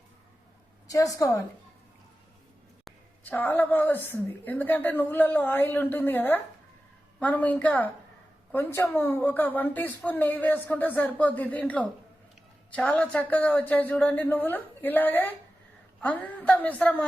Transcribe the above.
చేసుకోవాలి. చాలా బాగా వస్తుంది. ఎందుకంటే నువ్వులలో ఆయిల్ ఉంటుంది కదా. మనం ఇంకా కొంచెము ఒక 1 టీ స్పూన్ నెయ్యి వేసుకుంటే సరిపోద్ది దీంట్లో. చాలా చక్కగా వచ్చాయి చూడండి నువ్వులు. ఇలాగే అంత మిశ్రమం.